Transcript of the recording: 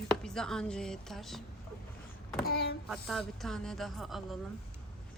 Bize anca yeter. Hatta bir tane daha alalım.